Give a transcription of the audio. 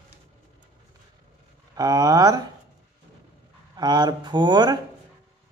R, R4।